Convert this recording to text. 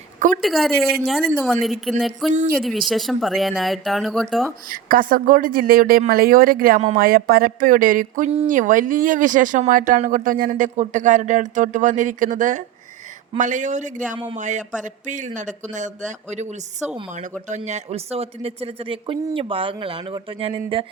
കൂട്ടുകാരെ, ഞാനിന്ന് വന്നിരിക്കുന്ന കുഞ്ഞൊരു വിശേഷം പറയാനായിട്ടാണ് കേട്ടോ. കാസർഗോഡ് ജില്ലയുടെ മലയോര ഗ്രാമമായ പരപ്പയുടെ ഒരു കുഞ്ഞ് വലിയ വിശേഷമായിട്ടാണ് കേട്ടോ ഞാൻ എന്റെ കൂട്ടുകാരുടെ അടുത്തോട്ട് വന്നിരിക്കുന്നത്. മലയോര ഗ്രാമമായ പരപ്പയിൽ നടക്കുന്നത് ഒരു ഉത്സവമാണ് കേട്ടോ. ഞാൻ ഉത്സവത്തിന്റെ ചെറിയ ചെറിയ കുഞ്ഞു ഭാഗങ്ങളാണ് കേട്ടോ ഞാൻ എന്റെ.